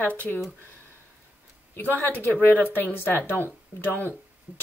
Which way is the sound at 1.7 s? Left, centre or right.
Left.